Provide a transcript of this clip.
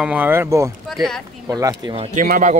Vamos a ver, vos. Por lástima. Por lástima. ¿Quién más va a